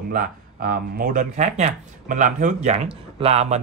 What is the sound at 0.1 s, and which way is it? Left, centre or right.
A man's voice, right.